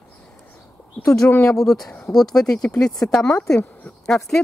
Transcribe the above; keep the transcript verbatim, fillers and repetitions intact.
Тут же у меня будут вот в этой теплице томаты, а в следующем